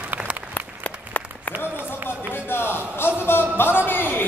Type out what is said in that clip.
背番号3番ディフェンダー東真奈美。